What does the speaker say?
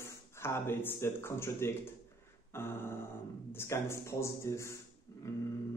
Habits that contradict this kind of positive.